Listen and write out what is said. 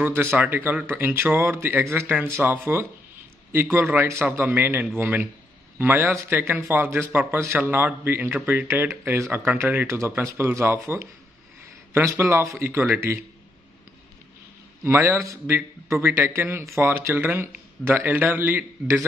Through this article to ensure the existence of equal rights of the men and women. Measures taken for this purpose shall not be interpreted as a contrary to the principle of equality. Measures to be taken for children, the elderly,